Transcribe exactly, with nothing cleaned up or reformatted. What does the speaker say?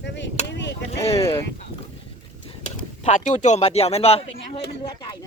เออ ถ้าจู่โจมบัดเดียวแม่นบ่ เป็นยังเฮ้ยมันเลือใจนะ